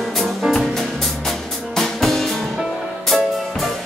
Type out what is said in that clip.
(no speech)